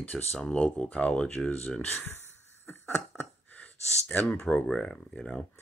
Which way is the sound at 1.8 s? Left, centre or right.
Left.